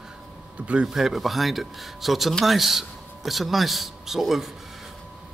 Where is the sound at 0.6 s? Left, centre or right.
Centre.